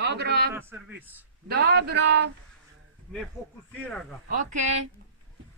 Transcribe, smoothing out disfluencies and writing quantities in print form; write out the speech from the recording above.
Dobro. Na servis. Dobro. Ne fokusira ga. Ok.